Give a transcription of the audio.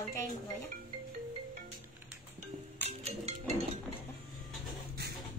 Cho em mọi người nhé.